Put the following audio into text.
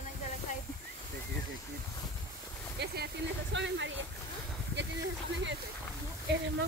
Ese ya tiene sazones, María. Ya tiene sazones ese. Ese.